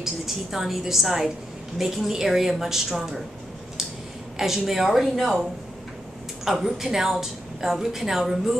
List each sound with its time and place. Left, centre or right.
0.0 s a woman's voice: centre
4.4 s a woman's voice: centre
6.4 s a woman's voice: centre